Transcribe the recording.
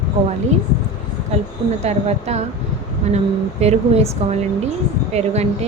కలుపుకోవాలి. కలుపుకున్న తర్వాత మనం పెరుగు వేసుకోవాలండి. పెరుగు అంటే.